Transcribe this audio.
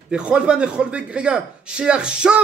וכל זמן וכל רגע שיחשוב.